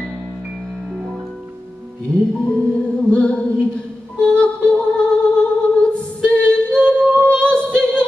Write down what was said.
Белой акации.